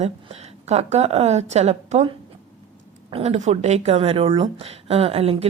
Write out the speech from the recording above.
കാക്ക ചിലപ്പം അങ്ങോട്ട് ഫുഡ് കഴിക്കാൻ വരുള്ളൂ, അല്ലെങ്കിൽ.